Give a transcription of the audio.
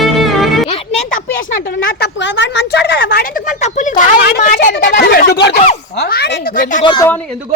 నేను తప్పు చేసినట్టు నా తప్పు కాదు. వాడు మంచోడు కదా, వాడెందుకు మళ్ళీ తప్పులు? కాదు, ఈ మాట ఎంత నువ్వు ఎందుకు కొడతావు? ఆ? నువ్వు ఎందుకు కొడతావు అని ఎందుకు?